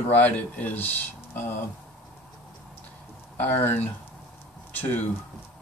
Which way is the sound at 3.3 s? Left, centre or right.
Left.